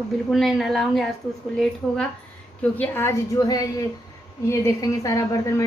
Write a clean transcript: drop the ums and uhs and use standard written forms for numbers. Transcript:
बिल्कुल नहीं नहलाऊंगी आज, तो उसको लेट होगा क्योंकि आज जो है ये देखेंगे सारा बर्तन।